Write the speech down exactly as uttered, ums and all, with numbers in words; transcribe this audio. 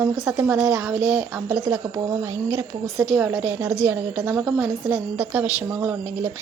നമുക്ക് സത്യം പറഞ്ഞാൽ രാവിലെ അമ്പലത്തിലൊക്കെ പോകുമ്പോൾ ഭയങ്കര പോസിറ്റീവായുള്ളൊരു എനർജിയാണ് കിട്ടുന്നത്. നമുക്ക് മനസ്സിൽ എന്തൊക്കെ വിഷമങ്ങളുണ്ടെങ്കിലും.